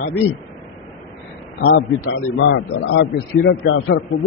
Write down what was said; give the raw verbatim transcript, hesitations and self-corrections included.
भी आपकी तालीमात और आपकी सीरत का असर कबूल।